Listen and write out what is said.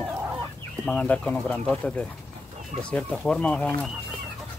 Van a andar con los grandotes de cierta forma, van a